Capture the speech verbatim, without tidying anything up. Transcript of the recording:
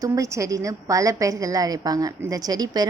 தும்பை செடின்னு பல பெயர்களில் அழைப்பாங்க. இந்த செடி பெரும்.